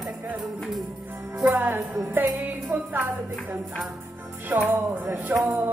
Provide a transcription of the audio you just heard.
Carolina, quando tem vontade de cantar, chora, chora.